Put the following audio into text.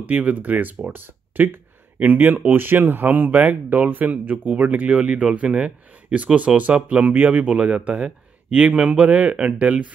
होती है with grey spots. ठीक, Indian ocean humpback dolphin जो कुबड़ निकले वाली डॉल्फिन है, इसको सौसा प्लम्बिया भी बोला जाता है। ये एक मेंबर है।